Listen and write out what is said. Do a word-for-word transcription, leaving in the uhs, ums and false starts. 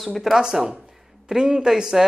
subtração. trinta e sete.